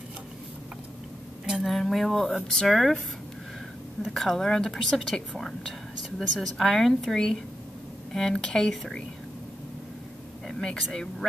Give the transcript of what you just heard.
And then we will observe the color of the precipitate formed. So this is iron 3 and K3. It makes a